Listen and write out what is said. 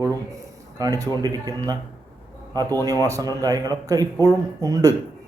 കാണിച്ചുകൊണ്ടിരിക്കുന്ന ആ തോന്നിയവാസങ്ങളും കാര്യങ്ങളൊക്കെ ഇപ്പോഴും ഉണ്ട്.